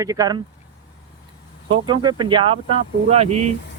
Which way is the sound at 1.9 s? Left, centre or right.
Centre.